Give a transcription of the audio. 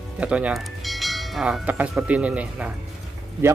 Jatuhnya. Nah, tekan seperti ini nih. Nah, dia